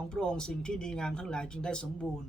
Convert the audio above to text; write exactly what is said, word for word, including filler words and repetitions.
ของพระองค์สิ่งที่ดีงามทั้งหลายจึงได้สมบูรณ์